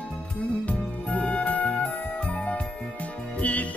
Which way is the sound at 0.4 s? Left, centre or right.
Left.